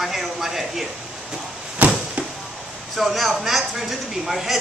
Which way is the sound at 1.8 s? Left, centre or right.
Right.